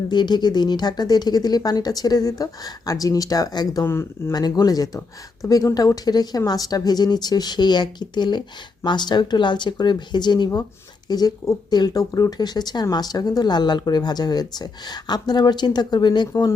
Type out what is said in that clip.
দিয়ে ঢেকে দিইনি, ঢাকনা দিয়ে ঢেকে দিলে পানিটা ছেড়ে দিত আর জিনিসটা একদম মানে গলে যেত। তো বেগুনটা উঠিয়ে রেখে মাছটা ভেজে নিচ্ছি সেই একই তেলে। মাছটাও একটু লালচে করে ভেজে নিব। এই যে খুব তেলটা উপরে উঠে এসেছে আর মাছটাও কিন্তু লাল লাল করে ভাজা হয়েছে। আপনারা আবার চিন্তা করবেন কোন